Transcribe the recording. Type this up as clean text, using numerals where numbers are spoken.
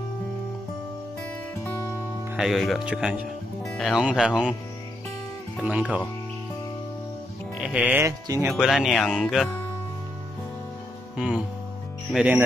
还有一个，去看一下。彩虹，彩虹，在门口。嘿嘿，今天回来两个。每天。